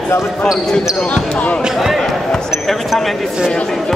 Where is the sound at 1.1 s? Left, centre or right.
Left.